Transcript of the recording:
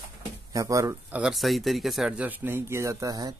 यहाँ पर अगर सही तरीके से एडजस्ट नहीं किया जाता है।